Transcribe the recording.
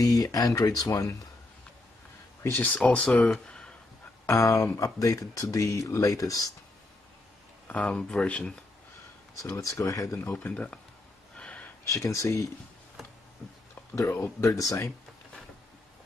The Android's one, which is also updated to the latest version. So let's go ahead and open that. As you can see, they're the same.